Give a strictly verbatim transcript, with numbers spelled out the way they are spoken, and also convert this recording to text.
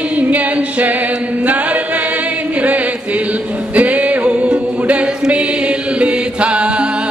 Ingen känner längre till det ordet militär.